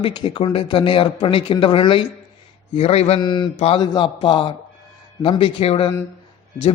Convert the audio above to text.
நம்பிக்கை கொண்டு தன்னை அர்ப்பணிக்கின்றவர்களை இறைவன் பாதுகாப்பார். நம்பிக்கையுடன்.